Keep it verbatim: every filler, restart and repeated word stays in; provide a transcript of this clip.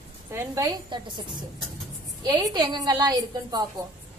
Ten by thirty six. Eight எங்கெங்கெல்லாம் இருக்குன்னு பார்ப்போம்.